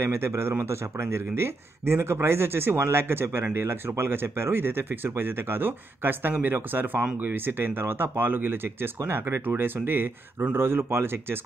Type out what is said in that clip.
అయితే బ్రదర్ మనతో చెప్పడం జరిగింది. దీని యొక్క ప్రైస్ వచ్చేసి 1 lakh చెప్పారండి, 1,00,000 రూపాయలుగా చెప్పారు. ఇదైతే ఫిక్స్డ్ ప్రైస్ అయితే కాదు. ఖచ్చితంగా మీరు ఒకసారి ఫామ్ విజిట్ అయిన తర్వాత పాలు గీలు చెక్ చేసుకొని అక్కడే 2 days ఉండి 2 రోజులు పాలు చెక్ చేసుకొని.